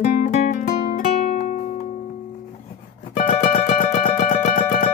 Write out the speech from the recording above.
(no speech)